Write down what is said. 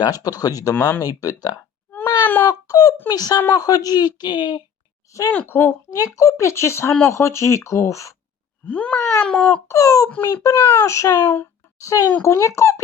Jaś podchodzi do mamy i pyta. Mamo, kup mi samochodziki. Synku, nie kupię ci samochodzików. Mamo, kup mi, proszę. Synku, nie kupię.